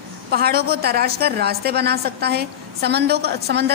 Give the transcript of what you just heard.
पहाड़ों को तराश कर रास्ते बना सकता है, समंदर।